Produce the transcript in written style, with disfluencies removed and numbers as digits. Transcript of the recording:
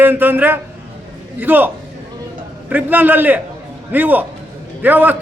ಅಂತಂದರೆ ಇದು ಟ್ರಿಬ್ಯುನಲಲ್ಲಿ ನೀವು ದೇವಸ್ಥಾನ.